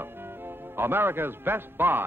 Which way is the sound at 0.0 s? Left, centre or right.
Right.